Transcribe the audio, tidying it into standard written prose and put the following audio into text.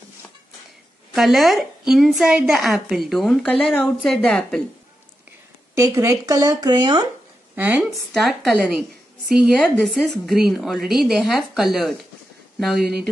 Color inside the apple. Don't color outside the apple. Take red color crayon and start coloring. See here, this is green. Already they have colored. Now you need to